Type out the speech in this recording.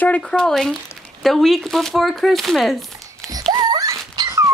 Started crawling the week before Christmas.